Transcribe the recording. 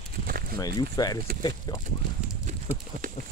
Man, you fat as hell.